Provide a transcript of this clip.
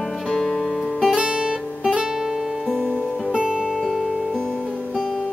(no speech)